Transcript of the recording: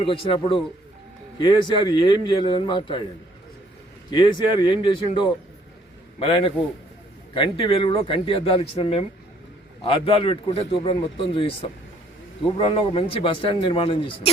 వచ్చినప్పుడు కేసీఆర్ ఏం చేయలేదని మాట్లాడాడు. కేసీఆర్ ఏం చేసిండో మరి ఆయనకు కంటి వెలుగులో కంటి అద్దాలు ఇచ్చినాం మేము. ఆ అద్దాలు పెట్టుకుంటే తూప్రాన్ మొత్తం చూపిస్తాం. తూప్రాన్లో ఒక మంచి బస్ స్టాండ్ నిర్మాణం చేసినాం.